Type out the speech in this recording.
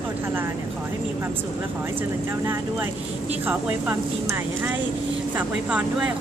โพธาราเนี่ยขอให้มีความสุขและขอให้เจริญก้าวหน้าด้วย ที่ขออวยพรปีใหม่ให้ฝากอวยพรด้วย